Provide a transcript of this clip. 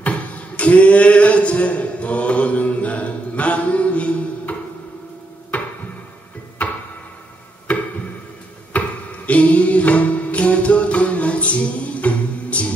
그대 보는 날 마음이 이렇게도 달라지는지.